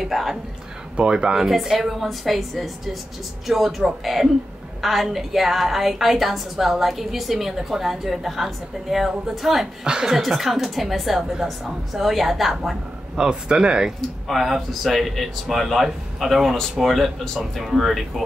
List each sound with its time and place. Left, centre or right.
0.0 s a woman's voice: centre
0.9 s speech: right
1.4 s a woman's voice: centre
9.8 s speech: centre
10.1 s a woman's voice: centre
13.1 s speech: right
14.2 s a woman's voice: centre
16.8 s a woman's voice: centre
17.4 s a woman's voice: centre